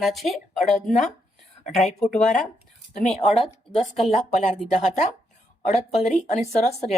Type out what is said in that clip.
છે અડદના ડ્રાયફ્રૂટવાળા. તો મેં અડદ 10 કલાક પલાળી દીધા હતા. અડદ પલળી અને સરસ.